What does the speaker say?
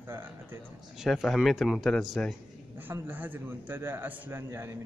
فأتيت. شايف أهمية المنتدى إزاي؟ الحمد لله، هذا المنتدى أصلا يعني من.